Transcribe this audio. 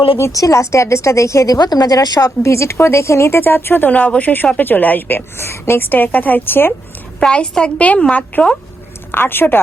বলে দিচ্ছি, লাস্টে অ্যাড্রেসটা দেখিয়ে দিব। তোমরা যারা শপ ভিজিট করে দেখে নিতে চাচ্ছ, তোমরা অবশ্যই শপে চলে আসবে। নেক্সট একা থাকছে, প্রাইস থাকবে মাত্র 800 টাকা।